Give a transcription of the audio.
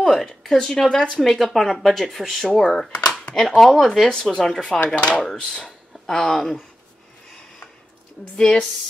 Because, you know, that's makeup on a budget for sure. And all of this was under $5. This